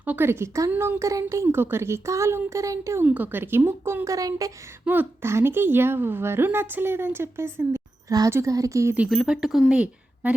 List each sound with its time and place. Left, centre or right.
0.0 s speech: centre
0.3 s speech: right
3.0 s speech: right
4.9 s a woman's voice: right
9.0 s speech: centre